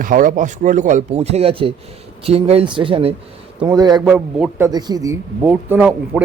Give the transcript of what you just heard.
Howrah Panskura local পৌঁছে গেছে চেঙ্গাইল স্টেশনে। তোমাদের একবার বোর্ডটা দেখিয়ে দিই। বোর্ড তো না উপরে।